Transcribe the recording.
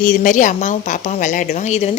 இது மாதிரி அம்மாவும் பாப்பாவும் விளையாடுவாங்க. இது வந்து.